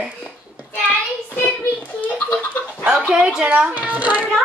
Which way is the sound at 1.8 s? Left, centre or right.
Left.